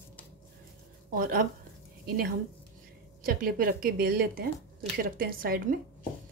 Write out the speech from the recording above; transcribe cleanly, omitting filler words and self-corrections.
और अब इन्हें हम चकले पे रख के बेल लेते हैं। तो इसे रखते हैं साइड में।